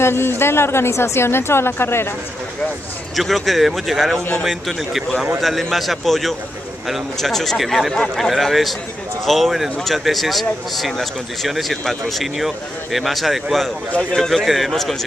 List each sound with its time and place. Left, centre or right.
0.0 s speech: left
3.2 s speech: centre